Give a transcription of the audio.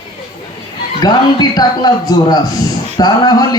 গান্ধী টাকলার জোরাস, তা না হলে।